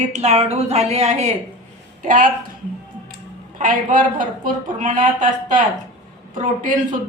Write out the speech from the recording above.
लाडू झाले आहेत. त्यात फायबर भरपूर प्रमाणात असतात, प्रोटीनसुद्धा.